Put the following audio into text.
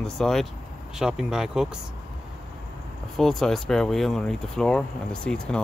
On the side, shopping bag hooks, a full-size spare wheel underneath the floor, and the seats can